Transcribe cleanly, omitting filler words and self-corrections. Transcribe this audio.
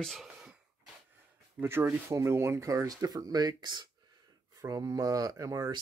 Majority Formula One cars, different makes, from MRC.